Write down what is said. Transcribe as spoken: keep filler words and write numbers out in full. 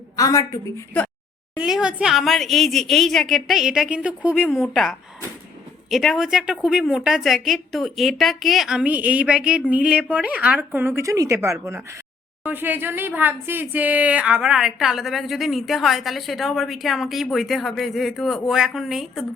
আমার টুপি। তো মেনলি হচ্ছে আমার এই যে এই জ্যাকেটটা, এটা কিন্তু খুবই মোটা, এটা হচ্ছে একটা খুবই মোটা জ্যাকেট। তো এটাকে আমি এই ব্যাগে নিলে পরে আর কোনো কিছু নিতে পারবো না। তো সেই জন্যই ভাবছি যে আবার আরেকটা আলাদা ব্যাগ যদি নিতে হয় তাহলে সেটাও আবার পিঠে আমাকেই বইতে হবে, যেহেতু ও এখন নেই তো।